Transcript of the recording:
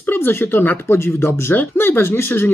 Sprawdza się to nad podziw dobrze. Najważniejsze, że nie